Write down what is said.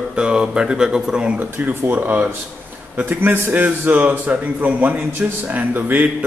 Battery backup around 3 to 4 hours. The thickness is starting from 1 inches and the weight